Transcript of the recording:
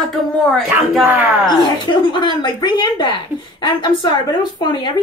Nakamura is a guy. Yeah, come on, like, bring him back. I'm sorry, but it was funny.